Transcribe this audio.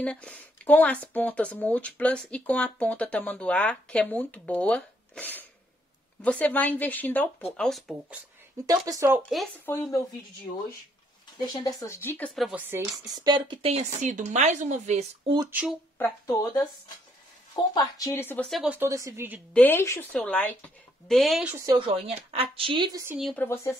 Com as pontas múltiplas e com a ponta tamanduá, que é muito boa. Você vai investindo aos poucos. Então, pessoal, esse foi o meu vídeo de hoje, deixando essas dicas para vocês. Espero que tenha sido mais uma vez útil para todas. Compartilhe, se você gostou desse vídeo, deixe o seu like, deixe o seu joinha, ative o sininho para você.